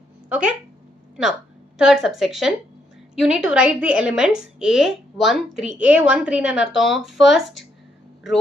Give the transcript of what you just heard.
Okay, now third subsection, you need to write the elements A13. A13 ன்னு அர்த்தம் first.